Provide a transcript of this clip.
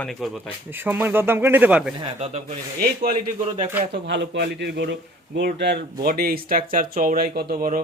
করবো তাকে। সম্মান দরদাম করে নিতে পারবে। হ্যাঁ, দরদাম করে নিতে। এই কোয়ালিটির গরু দেখো, এত ভালো কোয়ালিটির গরু, গরুটার বডি স্ট্রাকচার চওড়াই কত বড়।